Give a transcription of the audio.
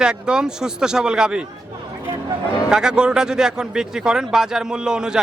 একদম সুস্থ সবল গাভী। কাকা, গরুটা যদি এখন বিক্রি করেন বাজার মূল্য অনুযায়ী।